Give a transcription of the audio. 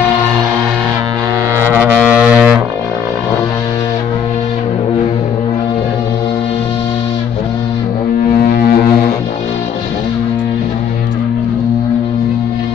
(no speech)